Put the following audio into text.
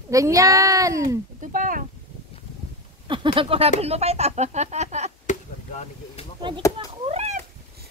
Ganyan. Ito pa. Kurapin mo pa ito. Pwede ko makurap.